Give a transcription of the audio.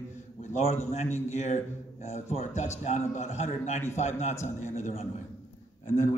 We lower the landing gear for a touchdown about 195 knots on the end of the runway. And then